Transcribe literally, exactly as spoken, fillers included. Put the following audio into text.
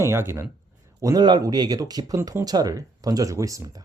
이야기는 오늘날 우리에게도 깊은 통찰을 던져주고 있습니다.